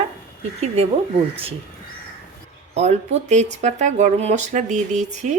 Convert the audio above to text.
কী কী দেবো বলছি। অল্প তেজপাতা, গরম মশলা দিয়ে দিয়েছি।